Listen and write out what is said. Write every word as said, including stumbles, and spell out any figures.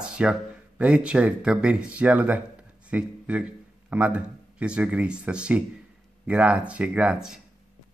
Beh, certo, bene, sia lodato. Sì, amato Gesù Cristo, sì. Grazie, grazie.